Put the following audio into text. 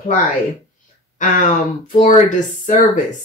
apply for the service.